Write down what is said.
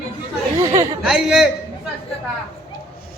नाही.